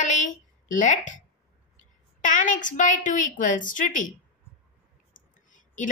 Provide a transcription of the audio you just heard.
Let tan x by 2 equals to t.